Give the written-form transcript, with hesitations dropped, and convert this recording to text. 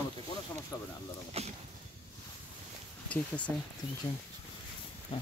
কোনো সমস্যা হবে না আল্লাহর রহমতে। ঠিক আছে, thank you.